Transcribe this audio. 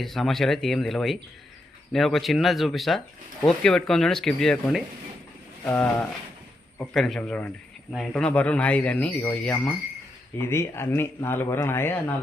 సమస్యలు అయితే ఏం తెలివయి. నేను ఒక చిన్నది చూపిస్తా, ఓపిక పెట్టుకొని చూడండి, స్కిప్ చేయకండి. ఒక్క నిమిషం చూడండి. నా ఇంటున్న బర్రెలు నాయి ఇవన్నీ. ఇగో ఈ అమ్మ ఇది అన్ని 4 బర్రెలు నాయే, 4.